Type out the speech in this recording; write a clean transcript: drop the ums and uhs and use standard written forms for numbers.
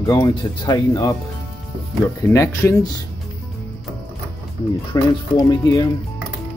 Going to tighten up your connections, your transformer here.